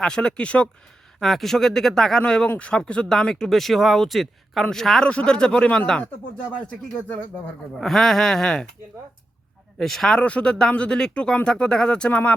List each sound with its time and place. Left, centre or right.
0.0 s speech: centre
1.2 s speech: centre
7.8 s speech: centre
9.7 s speech: centre
10.2 s speech: centre